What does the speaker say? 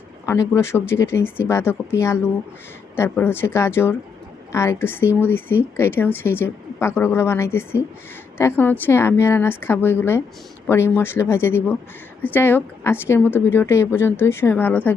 অনেকগুলো সবজি কেটে নিচ্ছি, বাঁধাকপি, আলু, তারপরে হচ্ছে গাজর, আর একটু সিমও দিছি। কেটে হচ্ছে এই যে পাকোড়াগুলো বানাইতেছি। তো এখন হচ্ছে আমি আর আনাজ খাবো এগুলো, পরে মশলা ভাজা দিব। যাই হোক, আজকের মতো ভিডিওটা এ পর্যন্তই। সবাই ভালো থাকবেন।